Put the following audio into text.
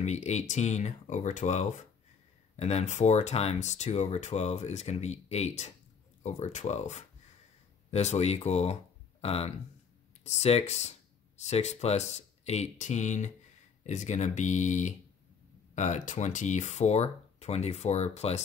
To be 18 over 12. And then 4 times 2 over 12 is going to be 8 over 12. This will equal 6. 6 plus 18 is going to be 24. 24 plus